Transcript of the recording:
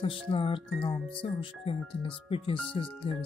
Arkadaşlar, kanalımıza hoş geldiniz. Bugün sizler